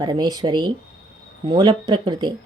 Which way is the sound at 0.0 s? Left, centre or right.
Centre.